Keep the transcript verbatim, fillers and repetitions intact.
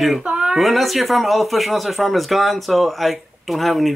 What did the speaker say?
Do. We went to Knott's Scary Farm, all the fish from Knott's Scary Farm is gone, so I don't have any.